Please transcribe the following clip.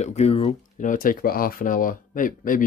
Little Google, you know, take about half an hour, maybe.